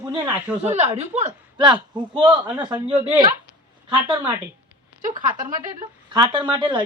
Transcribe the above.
કોને નાખ્યો છે? કોણ લડ્યું કોણ? પેલા હુકો અને સંજો બે ખાતર માટે. શું ખાતર માટે એટલું? ખાતર માટે.